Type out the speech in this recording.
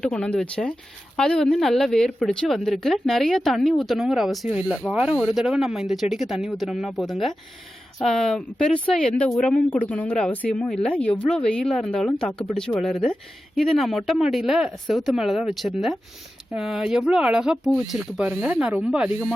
கொண்டு வந்து வச்சேன். அது வந்து நல்லா வேர் பிடிச்சி வந்திருக்கு. நிறைய தண்ணி ஊற்றணுங்கிற அவசியம் இல்லை. வாரம் ஒரு தடவை நம்ம இந்த செடிக்கு தண்ணி ஊற்றினோம்னா போதுங்க. பெருசாக எந்த உரமும் கொடுக்கணுங்கிற அவசியமும் இல்லை. எவ்வளோ வெயிலாக இருந்தாலும் தாக்கு பிடிச்சி வளருது. இது நான் மொட்டை மாடியில் செவுத்து மேலே தான் வச்சுருந்தேன். எவ்வளோ அழகாக பூ வச்சுருக்கு பாருங்கள். நான் ரொம்ப அதிகமாக.